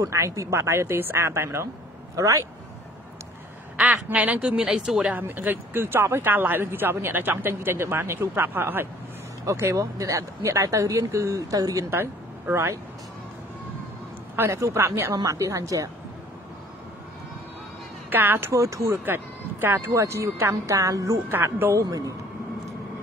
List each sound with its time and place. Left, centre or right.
0.0 s speech: right
2.1 s speech: right
3.7 s a woman's voice: centre
5.2 s speech: right
9.5 s speech: right
11.9 s speech: right
14.3 s speech: right
15.1 s speech: right
18.1 s speech: right
18.5 s speech: right
19.0 s speech: right